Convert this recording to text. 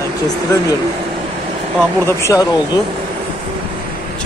Kestiremiyorum. Tamam, burada bir şeyler oldu.